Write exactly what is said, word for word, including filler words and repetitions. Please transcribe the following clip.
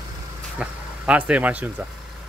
Na, asta e mașinuța.